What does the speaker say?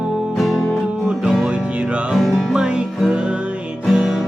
โดยที่เราไม่เคยเจอ